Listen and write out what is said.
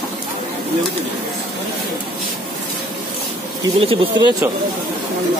কি বলেছে বুঝতে পেরেছো?